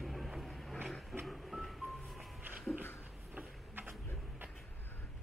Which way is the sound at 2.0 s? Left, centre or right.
Centre.